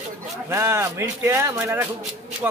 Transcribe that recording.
না, মিরকে ময়লাটা খুব।